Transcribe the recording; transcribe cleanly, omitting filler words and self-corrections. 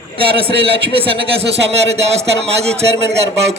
గారు శ్రీ లక్ష్మీ చెన్నకేశవ స్వామి వారి దేవస్థానం మాజీ చైర్మన్ గారు.